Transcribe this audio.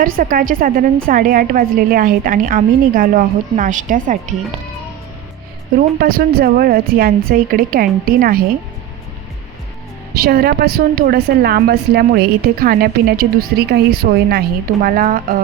तर सकाळचे साधारण 8:30 वाजलेले आहेत आणि आम्ही निघालो आहोत नाश्त्यासाठी. रूमपासून जवळच यांचं इकडे कॅन्टीन आहे. शहरापासून थोडंसं लांब असल्यामुळे इथे खाण्यापिण्याची दुसरी काही सोय नाही. तुम्हाला.